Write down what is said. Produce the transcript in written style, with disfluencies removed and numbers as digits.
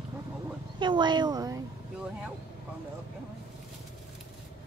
Héo queo rồi. Chưa héo, còn được.